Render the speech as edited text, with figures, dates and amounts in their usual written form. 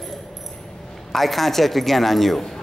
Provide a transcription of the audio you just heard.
Eye contact again on you.